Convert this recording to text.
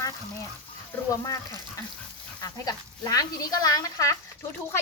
ากค่ะแม่ รัวมากค่ะอ่ะ อาบให้ก่อนล้างทีนี้ก็ล้างนะคะ ถูๆค่ะ